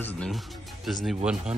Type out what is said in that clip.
Disney 100.